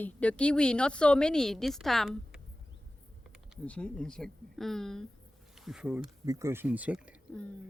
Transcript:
The kiwi not so many this time. You see insect before because insect. อืม.